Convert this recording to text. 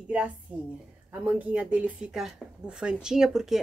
Gracinha. A manguinha dele fica bufantinha, porque